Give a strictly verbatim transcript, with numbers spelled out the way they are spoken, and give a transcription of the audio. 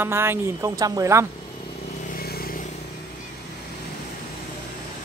Năm hai nghìn không trăm mười lăm.